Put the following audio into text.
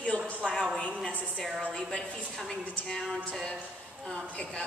Field plowing necessarily, but if he's coming to town to pick up.